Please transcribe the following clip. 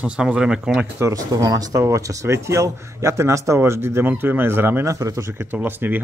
Samozrejme konektor z toho nastavovača svetiel. Ja ten nastavovač vždy demontujem aj z ramena, pretože keď to vlastne